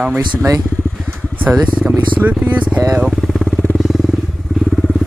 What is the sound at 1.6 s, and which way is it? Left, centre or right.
Speech, right.